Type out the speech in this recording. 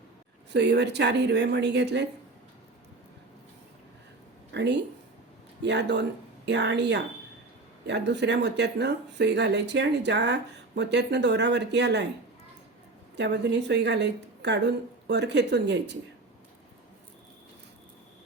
सुईवर 4 हिरवे मणी घेतलेत आणि या दोन, या आणि या दुसऱ्या मोत्यातनं सुई घालायची आणि ज्या मोत्यातनं दोरा वरती आला आहे त्या बाजूनी सुई काढून वर खेचून घ्यायची.